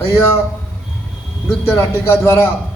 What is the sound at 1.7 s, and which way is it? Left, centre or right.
Speech, left.